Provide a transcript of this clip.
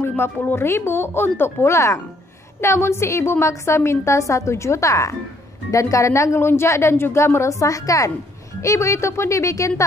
50.000 untuk pulang. Namun si ibu maksa minta 1 juta. Dan karena ngelunjak dan juga meresahkan, ibu itu pun dibikin tak